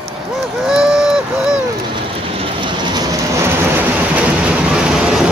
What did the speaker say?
Woohoo!